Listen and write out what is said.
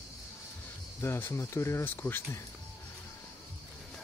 Да, санаторий роскошный.